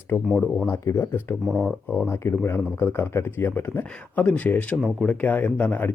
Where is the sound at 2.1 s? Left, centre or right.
Left.